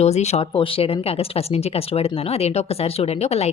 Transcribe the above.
రోజు ఈ short post చేయడానికి ఆగస్ట్ 1 నుంచి కష్టపడుతున్నాను. అదేంటో ఒక్కసారి చూడండి. ఒక లైక్.